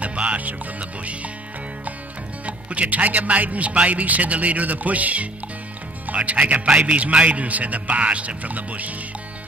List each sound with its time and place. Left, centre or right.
0.0 s speech: right
2.4 s speech: right